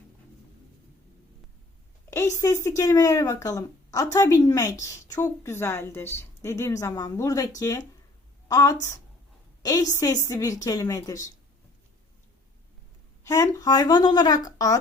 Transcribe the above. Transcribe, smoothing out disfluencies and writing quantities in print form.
Eş sesli kelimelere bakalım. Ata binmek çok güzeldir dediğim zaman buradaki at eş sesli bir kelimedir. Hem hayvan olarak at.